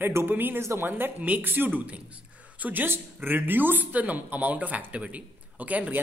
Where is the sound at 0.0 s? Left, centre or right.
Right.